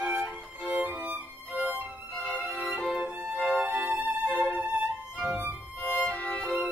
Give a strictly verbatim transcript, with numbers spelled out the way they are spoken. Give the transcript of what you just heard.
(no speech)